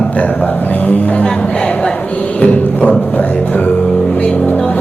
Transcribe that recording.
แต่บัดนี้ ตั้งแต่บัดนี้ เป็นต้นไปเถิด เป็นต้น